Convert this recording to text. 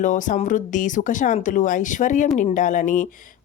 సమృద్ధి, సుఖశాంతులు, ఐశ్వర్యం నిండాలని.